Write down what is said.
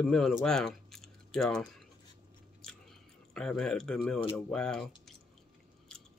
Meal in a while, y'all. I haven't had a good meal in a while.